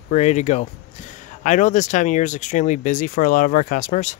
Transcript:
Ready to go. I know this time of year is extremely busy for a lot of our customers.